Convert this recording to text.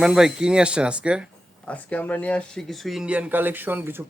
ইমরান ভাই, কি নিয়ে আসছেন আজকে? আজকে আমরা নিয়ে আসছি কিছু ইন্ডিয়ান কালেকশন, কিছু।